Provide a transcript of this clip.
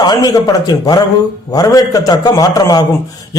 ஆன்மீக படத்தின் வரவு வரவேற்கத்தக்க மாற்றமாகும்.